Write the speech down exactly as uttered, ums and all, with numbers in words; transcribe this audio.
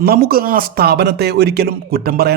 നമുക്ക് ആ സ്ഥാപനത്തെ ഒരിക്കലും കുറ്റം പറയാൻ.